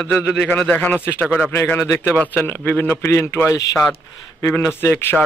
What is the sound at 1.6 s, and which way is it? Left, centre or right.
Speech, left.